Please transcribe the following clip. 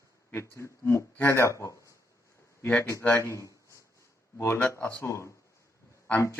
येथील मुख्याध्यापक या ठिकाणी बोलत असून आमच्या.